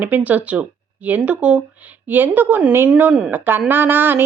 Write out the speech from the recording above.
అనిపించవచ్చు. ఎందుకు ఎందుకు నిన్ను కన్నానా అని.